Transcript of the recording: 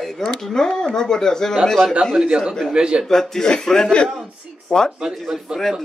I don't know. Nobody has ever measured That one, it has not been measured. But it's friendly. What? But